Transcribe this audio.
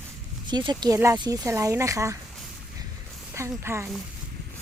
ศรีสะเกษราศีสไลด์นะคะ ทางผ่าน